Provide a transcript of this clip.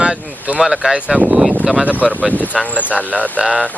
आज तुम्हाला काय सांगू, इतका माझा परपंच चांगला चालला होता.